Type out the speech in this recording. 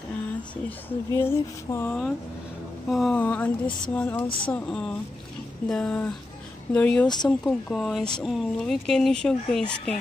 It's beautiful. Oh, and this one also, oh, the gloriosum ko, guys. Oh, luoy kay ni siya, guys, kay.